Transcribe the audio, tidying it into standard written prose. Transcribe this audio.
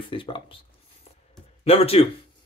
For these problems. Number two.